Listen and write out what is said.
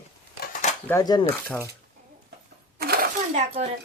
ગાજર નથી ખાવા. ઠંડા કરે.